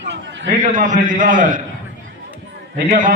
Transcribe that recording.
மீண்டும் மாப்பிள்ளை திவாகர். எங்க?